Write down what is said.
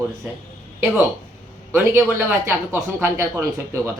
করেছে। এবং অনেকে বললে ভাই আপনি কসম খানকার কোরআন শরীফের কথা।